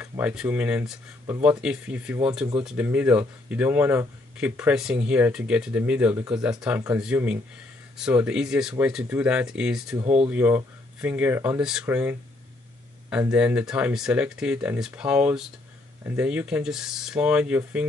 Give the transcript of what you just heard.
by 2 minutes. But what if you want to go to the middle? You don't want to keep pressing here to get to the middle because that's time consuming. So the easiest way to do that is to hold your finger on the screen, and then the time is selected and is paused, and then you can just slide your finger.